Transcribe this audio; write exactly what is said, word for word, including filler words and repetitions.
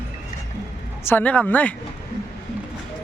চানে কাম নাই।